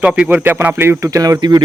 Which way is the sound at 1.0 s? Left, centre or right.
Right.